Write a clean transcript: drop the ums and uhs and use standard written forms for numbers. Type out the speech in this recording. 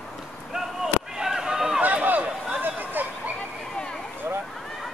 Τώρα.